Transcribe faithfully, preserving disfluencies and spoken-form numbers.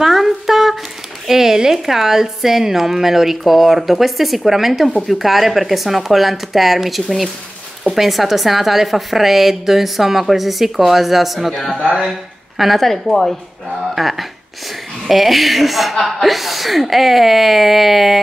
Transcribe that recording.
E le calze non me lo ricordo, queste sicuramente un po' più care perché sono collant termici, quindi ho pensato se a Natale fa freddo, insomma qualsiasi cosa. Sono... Perché a Natale? A Natale puoi. Brava. Eh. E... e...